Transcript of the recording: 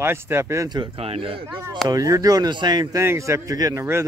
I step into it kind of. So you're doing the same thing, except you're getting the rhythm.